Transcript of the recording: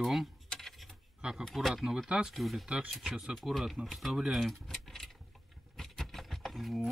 Как аккуратно вытаскивали, так сейчас аккуратно вставляем.